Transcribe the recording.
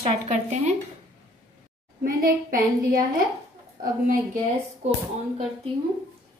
Start करते हैं। मैंने एक पैन लिया है। अब मैं गैस को ऑन करती हूँ।